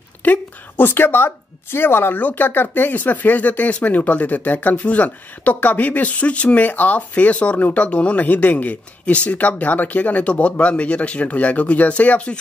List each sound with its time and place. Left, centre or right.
0.2 s a woman's voice: left